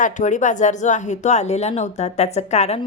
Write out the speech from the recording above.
आठवडी बाजार जो आहे तो आलेला नव्हता. त्याचं कारण.